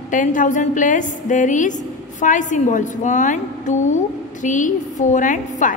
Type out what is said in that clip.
10,000 place there is 5 symbols, 1, 2, 3, 4 and 5.